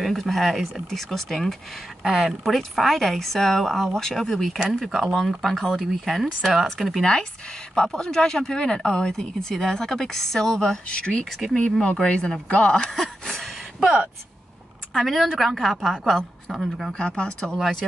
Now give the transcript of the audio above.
In because my hair is disgusting, but it's Friday, so I'll wash it over the weekend. We've got a long bank holiday weekend, so that's going to be nice. But I put some dry shampoo in and oh, I think you can see there's like a big silver streak. Give me even more greys than I've got. But I'm in an underground car park. Well, it's not an underground car park, it's total lies.